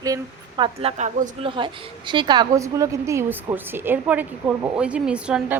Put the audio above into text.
Plane পাতলা কাগজগুলো হয়, সেই কাগজগুলো কিন্তু ইউজ করছি। এরপরে কি করব, ওই যে মিশ্রণটা।